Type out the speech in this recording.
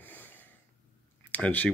And she